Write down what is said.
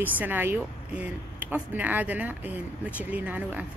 Sanayo qof bini aadana ma jeclina anigu aan.